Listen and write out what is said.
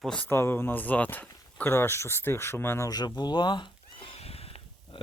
Поставив назад кращу з тих, що в мене вже була.